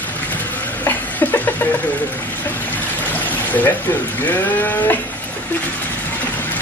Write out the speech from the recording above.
That feels good.